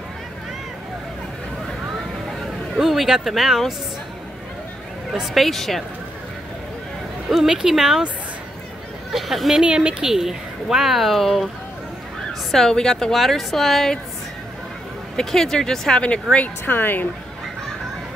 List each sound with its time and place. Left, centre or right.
2.4 s speech: centre
5.3 s speech: centre
7.2 s a woman's voice: centre
9.1 s speech: centre
9.6 s a woman's voice: centre
10.1 s speech: centre
12.4 s speech: centre
15.1 s speech: centre
16.0 s speech: left
16.6 s a woman's voice: left